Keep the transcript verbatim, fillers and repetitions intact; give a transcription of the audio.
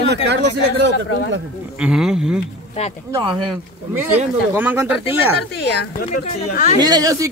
A Carlos sí le creo que cumpla. Uh-huh. Espérate. No, mire, coman con tortilla. Tortilla. Mire, yo sí.